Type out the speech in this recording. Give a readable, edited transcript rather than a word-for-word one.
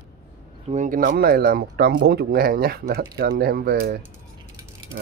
Nguyên cái nấm này là 140.000 nha. Đó, cho anh em về.